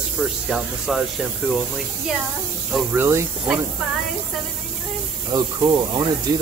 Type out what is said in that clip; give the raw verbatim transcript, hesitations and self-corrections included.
For scalp massage shampoo only? Yeah. Oh, really? Like five, seven ninety-nine. Oh, cool. I want to do